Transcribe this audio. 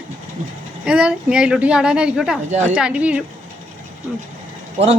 ഏതാണ് ഇനി അതിലോട്ട് ചാടാനായിരിക്കും കേട്ടോ. സ്റ്റാൻഡ് വീഴും. ഉറങ്ങ.